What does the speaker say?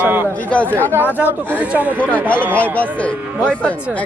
ঠিক আছে। মাজাও তো খুবই চমৎকার। খুবই ভালো, ভয় পাচ্ছে। ভয় পাচ্ছে।